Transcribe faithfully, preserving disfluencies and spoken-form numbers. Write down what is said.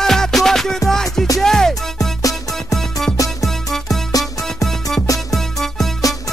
Para todos nós, D J!